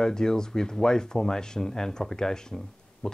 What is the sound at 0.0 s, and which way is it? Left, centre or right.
Speech, centre.